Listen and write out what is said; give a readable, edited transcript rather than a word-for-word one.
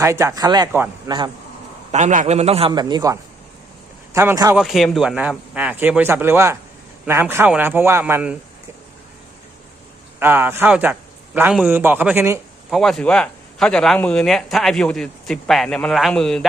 ภัยจากขั้นแรกก่อนนะครับ ตามหลักเลยมันต้องทำแบบนี้ก่อน ถ้ามันเข้าก็เคลมด่วนนะครับเคลมบริษัทไปเลยว่าน้ำเข้านะ เพราะว่ามัน เข้าจากล้างมือบอกเขาไปแค่นี้ เพราะว่าถือว่าเข้าจากล้างมือเนี้ยถ้า IP 68เนี่ยมันล้างมือ